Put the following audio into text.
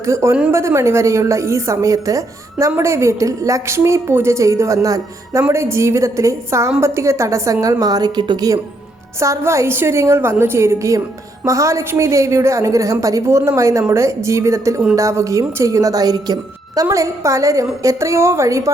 9 മണിവരെയുള്ള ഈ സമയത്ത് നമ്മുടെ വീട്ടിൽ ലക്ഷ്മി പൂജ ചെയ്തു വന്നാൽ നമ്മുടെ ജീവിതത്തിലെ സാമ്പത്തിക തടസ്സങ്ങൾ മാറിക്കിട്ടുകയും സർവ്വ ഐശ്വര്യങ്ങൾ വന്നു ചേരുകയും മഹാലക്ഷ്മി ദേവിയുടെ അനുഗ്രഹം പരിപൂർണമായി നമ്മുടെ ജീവിതത്തിൽ ഉണ്ടാവുകയും ചെയ്യുന്നതായിരിക്കും. നമ്മളിൽ പലരും എത്രയോ വഴിപാടുകൾ.